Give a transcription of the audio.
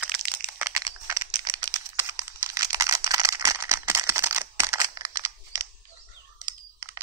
(no speech)